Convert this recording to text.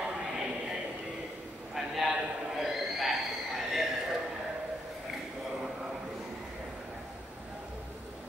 I'm now looking over the back of my left.